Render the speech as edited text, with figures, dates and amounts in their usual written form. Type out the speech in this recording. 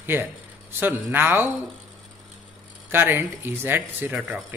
Here. So now current is at 0 torque.